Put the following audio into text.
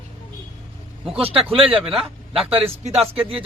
মুখোশটা খুলে যাবে না? ডাক্তার এসপি দাসকে দিয়ে।